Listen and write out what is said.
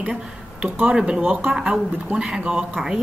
تقارب الواقع أو بتكون حاجة واقعية.